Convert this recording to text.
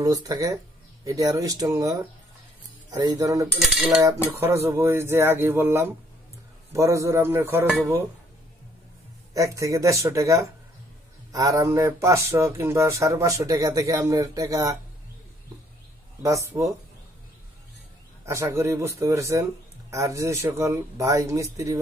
Loose থাকে, এটি আরো স্ট্রং হয়। আর এই ধরনের প্লেটগুলাই আপনার খরচ হবো, যে আগেই বললাম, বড় জোর আপনার খরচ হবো 100 থেকে 150 টাকা। আর আপনি 500 কিংবা 550 টাকা থেকে আপনার টাকা বাঁচবো। আশা করি বুঝতে পেরেছেন। আর যে সকল ভাই মিস্ত্রি।